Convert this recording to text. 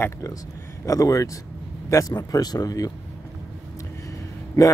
Actors. In other words, that's my personal view. Now,